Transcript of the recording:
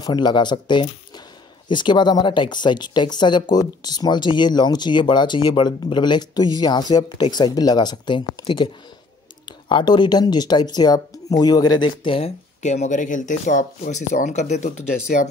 Fund लगा सकते हैं। इसके बाद हमारा text size, text size आपको स्मॉल चाहिए, लॉन्ग चाहिए, बड़ा चाहिए, बड़ा डबल एक्स, तो यहाँ से आप टेक्स्ट साइज भी लगा सकते हैं, ठीक है। ऑटो रिटर्न, जिस टाइप से आप मूवी वगैरह देखते हैं, गेम वगैरह खेलते हैं, तो आप वैसे ऑन कर देते हो तो जैसे आप